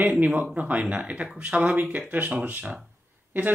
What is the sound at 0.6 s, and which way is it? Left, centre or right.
Speech, right.